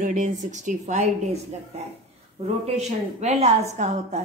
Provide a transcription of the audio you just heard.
365 days लगता है। Rotation 12 hours का होता है।